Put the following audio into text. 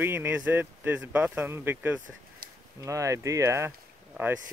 Green is it, this button, because no idea. I see.